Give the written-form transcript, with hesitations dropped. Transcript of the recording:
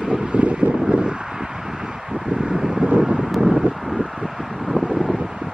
(no speech)